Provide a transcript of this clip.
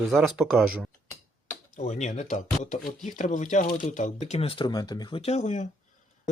Зараз покажу. Ой, ні, не так. От їх треба витягувати отак. Таким інструментом їх витягую.